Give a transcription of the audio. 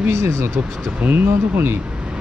ビジネスのトップってこんなとこに。